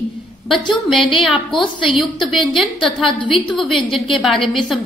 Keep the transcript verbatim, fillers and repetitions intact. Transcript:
बच्चों, मैंने आपको संयुक्त व्यंजन तथा द्वित्व व्यंजन के बारे में समझाया।